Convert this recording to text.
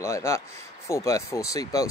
Like that. 4 berth, 4 seat belts.